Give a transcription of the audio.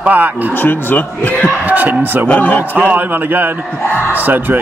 Back. Chinza. Chinza one more time and again. Cedric.